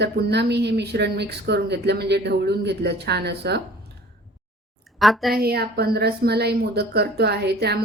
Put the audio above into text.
तर पुन्हा मी हे मिश्रण मिक्स करून घेतलं, म्हणजे ढवळून घेतलं छान असं. आता हे आपण रसमलाई मोदक करतो आहे, त्यामुळे.